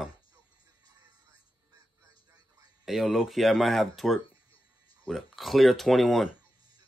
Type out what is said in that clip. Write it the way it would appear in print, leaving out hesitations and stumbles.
Hey, yo, low-key, I might have twerk with a clear 21.